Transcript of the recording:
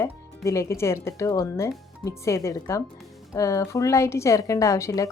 ഇതിലേക്ക് ചേർത്തിട്ട് ഒന്ന് മിക്സ് ചെയ്തെടുക്കാം. ഫുള്ളായിട്ട് ചേർക്കേണ്ട ആവശ്യമില്ല.